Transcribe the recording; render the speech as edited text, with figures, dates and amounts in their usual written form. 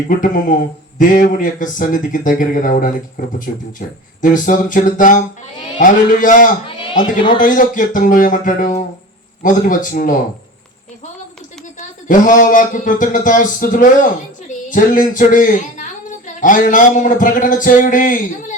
కుటుంబము దేవుని యొక్క సన్నిధికి దగ్గరగా రావడానికి కృప చూపించాడు. దేవుని స్తోత్రం చెల్లిద్దాం. హల్లెలూయా. అందుకే 105వ కీర్తనలో ఏమంటాడు? మొదటి వచనంలో, యెహోవాకు కృతజ్ఞతాస్తుతులు చెల్లించుడి, ఆయన నామమును ప్రకటన చేయుడి.